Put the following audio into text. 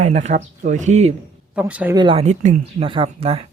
นะครับ โดยที่ต้องใช้เวลานิดนึงนะครับนะ